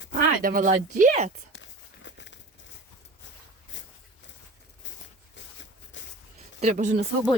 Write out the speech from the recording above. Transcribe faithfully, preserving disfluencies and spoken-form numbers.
Ай, да молодець! Треба ж на свободі.